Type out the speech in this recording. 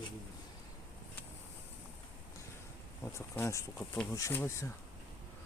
Вот такая штука получилась.